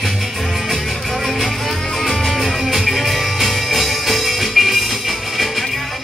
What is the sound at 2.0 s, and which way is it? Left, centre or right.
Music, centre.